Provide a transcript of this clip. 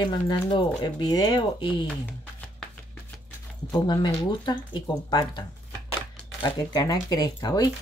Mandando el video y pongan me gusta y compartan para que el canal crezca, ¿oíste?